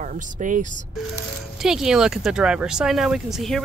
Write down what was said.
Arm space. Taking a look at the driver's side now, we can see here.